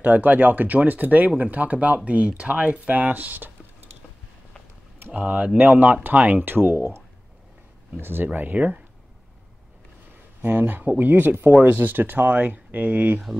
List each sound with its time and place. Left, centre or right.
0.0 s speech: right
5.1 s speech: right
6.4 s speech: right
8.0 s speech: right
8.5 s speech: right
10.4 s speech: right